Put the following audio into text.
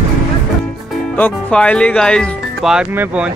तो finally guys park में पहुंच।